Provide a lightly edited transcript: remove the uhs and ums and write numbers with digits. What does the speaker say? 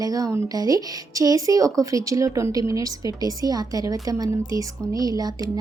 ఉంటుంది. చేసి ఒక ఫ్రిడ్జ్లో 20 మినిట్స్ పెట్టేసి ఆ తర్వాత మనం తీసుకొని ఇలా తిన్నాం.